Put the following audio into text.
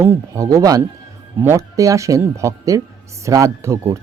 এবং ভগবান মর্তে আসেন ভক্তের শ্রাদ্ধ করতে।